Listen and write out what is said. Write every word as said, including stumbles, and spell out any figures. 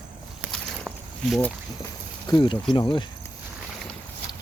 บ่ คือดอกพี่น้องเอ้ย